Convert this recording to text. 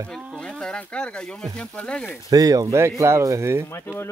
Con esta gran carga yo me siento alegre. Sí, hombre, claro que sí.